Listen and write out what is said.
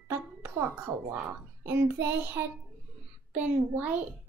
But Porkkala, and they had been white.